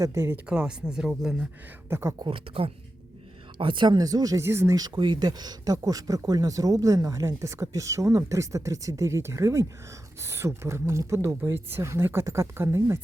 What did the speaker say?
9, класно зроблена така куртка. А ця внизу вже зі знижкою йде. Також прикольно зроблена. Гляньте, з капюшоном, 339 гривень. Супер, мені подобається. Ну, яка така тканина.